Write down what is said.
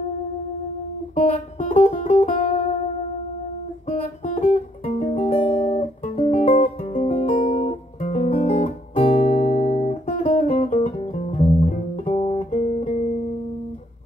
(no speech)